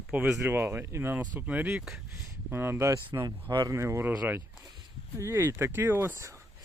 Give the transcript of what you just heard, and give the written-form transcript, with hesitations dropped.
Повизрівали. І на наступний рік вона дасть нам гарний урожай. Є і такі ось.